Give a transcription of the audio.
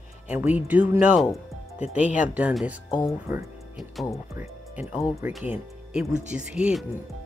And we do know that they have done this over and over and over again. It was just hidden.